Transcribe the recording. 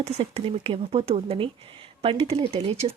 శక్తిని మీకు ఇవ్వబోతూ ఉందని పండితులే తెలియజేస్తున్నారు.